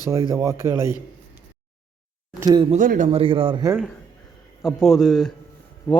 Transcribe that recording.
வாக்குகளை பெற்று முதலிடம் வருகிறார்கள். அப்போது.